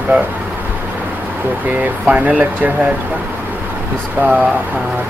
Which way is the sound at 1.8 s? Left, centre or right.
Right.